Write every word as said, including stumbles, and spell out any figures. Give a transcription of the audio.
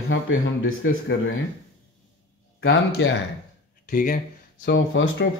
यहाँ पे हम डिस्कस कर रहे हैं काम क्या है, ठीक है। So first of